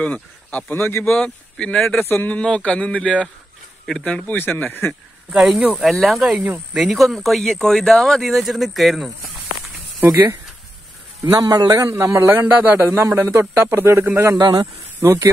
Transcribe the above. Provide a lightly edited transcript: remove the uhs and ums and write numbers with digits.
അപ്പൊ നോക്കിയപ്പോ പിന്നെ ഡ്രസ്സൊന്നും നോക്കാൻ നിന്നില്ല, എടുത്താണ്ട് പൂശന്നെ. കഴിഞ്ഞു, എല്ലാം കഴിഞ്ഞു. ഇനി കൊയ്താ മതി എന്ന് വെച്ചിട്ട് നിക്കായിരുന്നു. നോക്കിയേ, നമ്മളുടെ കണ്ട അതാട്ടോ, അത് നമ്മുടെ തൊട്ടപ്പുറത്ത് കിടക്കുന്ന കണ്ടാണ്. നോക്കിയേ.